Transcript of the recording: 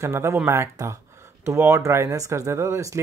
करना था वो मैट था, तो वो और ड्राइनेस कर देता, तो इसलिए।